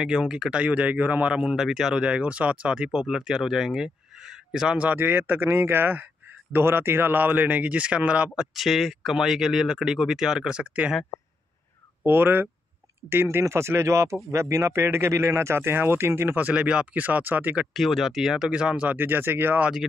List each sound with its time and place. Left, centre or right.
0.0 s speech: centre
4.9 s a man's voice: right; by 8.5 s centre
8.5 s speech: centre; by 10.9 s right
12.1 s a man's voice: right
13.4 s speech: right
16.3 s speech: right
17.7 s speech: centre
18.9 s a man's voice: right